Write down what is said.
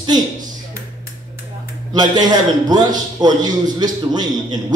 Stinks like they haven't brushed or used Listerine in